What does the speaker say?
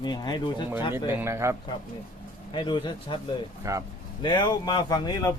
นี่ให้ดู ตรงมือ ชัดๆเลย นิดนึงนะครับ ครับนี่ให้ดูชัดๆเลย ครับ แล้วมาฝั่งนี้เรา